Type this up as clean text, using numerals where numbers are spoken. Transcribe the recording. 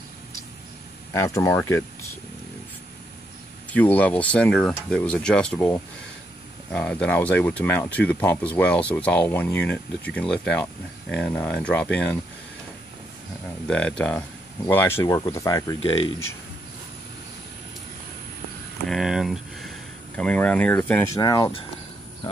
Aftermarket fuel level sender that was adjustable that I was able to mount to the pump as well, so it's all one unit that you can lift out and drop in, that will actually work with the factory gauge. And coming around here to finish it out,